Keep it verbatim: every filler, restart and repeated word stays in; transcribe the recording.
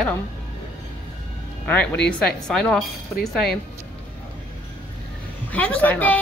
Get 'em. All right, what do you say? Sign off. What are you saying? Have a good day.